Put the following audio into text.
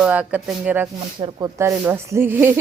ಅಕ್ಕ ತಂಗಿಯರಾಕ ಮನುಷ್ಯರು ಕೂತಾರ ಇಲ್ಲಿ ಹೊಸ್ಲಿಗೆ.